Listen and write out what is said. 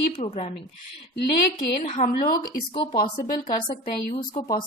Programming. लेकिन हम लोग इसको पॉसिबल कर सकते हैं, यूज को।